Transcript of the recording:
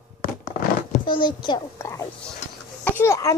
So let's go, guys. Actually, I'm